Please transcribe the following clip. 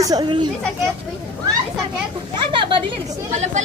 Sakit. Sakit. Ada ba dili?